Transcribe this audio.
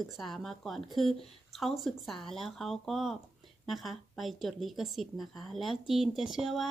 ศึกษามาก่อน คือเขาศึกษาแล้วเขาก็นะคะไปจดลิขสิทธิ์นะคะ แล้วจีนจะเชื่อว่า